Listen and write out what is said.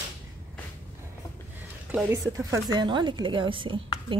Clarissa tá fazendo, olha que legal esse.